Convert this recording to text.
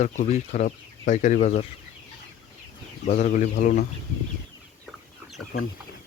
খুবই খারাপ, পাইকারি বাজার, বাজারগুলি ভালো না এখন।